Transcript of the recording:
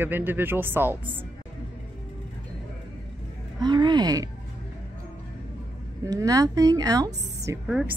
Of individual salts. All right. Nothing else super